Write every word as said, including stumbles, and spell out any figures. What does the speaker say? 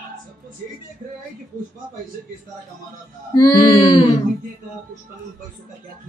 सब बस यही देख रहे हैं कि पुष्पा पैसे किस तरह कमाता था। हम्म। का पुष्पा ने उन पैसों का क्या।